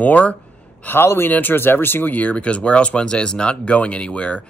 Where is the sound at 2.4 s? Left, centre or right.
Left.